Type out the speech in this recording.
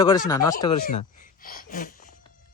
করিস না, নষ্ট করিস না।